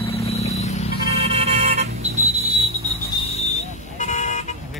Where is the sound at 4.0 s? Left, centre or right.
Left.